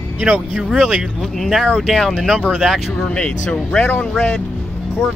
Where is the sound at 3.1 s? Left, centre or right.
Centre.